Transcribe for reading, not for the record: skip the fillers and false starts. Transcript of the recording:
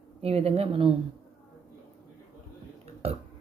ఈ విధంగా మనం.